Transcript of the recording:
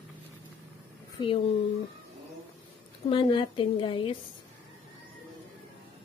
Yung tikman natin, guys.